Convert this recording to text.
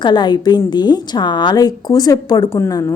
అలా అయిపోయింది. చాలా ఎక్కువసేపు పడుకున్నాను.